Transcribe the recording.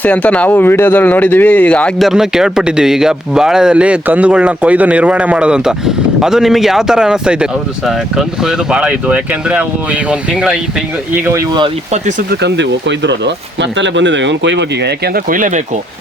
ಅಂತ ನಾವು ವಿಡಿಯೋದಲ್ಲಿ ನೋಡಿದೀವಿ, ಈಗ ಹಾಕ್ದರ್ನು ಕೇಳ್ಪಟ್ಟಿದ್ದೀವಿ. ಈಗ ಬಾಳೆದಲ್ಲಿ ಕಂದುಗಳನ್ನ ಕೊಯ್ದು ನಿರ್ವಹಣೆ ಮಾಡೋದು ಅಂತ, ಅದು ನಿಮಗೆ ಯಾವ ತರ ಅನಿಸ್ತೈತೆ? ಹೌದು ಸರ್, ಕಂದು ಕೊಯ್ಯೋದು ಬಹಳ ಇದು. ಯಾಕೆಂದ್ರೆ ಅವು ಈಗ ಒಂದ್ ತಿಂಗಳ ಈಗ ಇವು 20 ದಿವಸದ ಕಂದು ಇವು ಕೊಯ್ದಿರೋದು, ಮತ್ತೆಲ್ಲ ಬಂದಿದ್ದಾವೆ. ಇವ್ನು ಕೊಯ್ಬೇಕು ಈಗ, ಯಾಕೆಂದ್ರೆ ಕೊಯ್ಲೇಬೇಕು.